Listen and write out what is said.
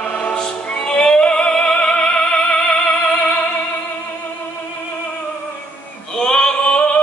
Splenderà.